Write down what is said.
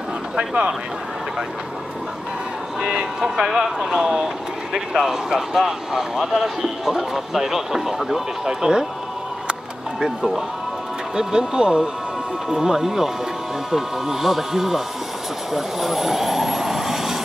ハイパワーのエンジンって書いております。で、今回はそのベクターを使った新しいこのスタイルをちょっとお見せしたいと思います。弁当は？弁当はまあいいよ、弁当まだ昼だし。